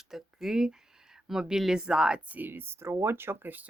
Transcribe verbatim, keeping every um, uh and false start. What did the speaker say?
Таки мобілізації, відстрочок і всього.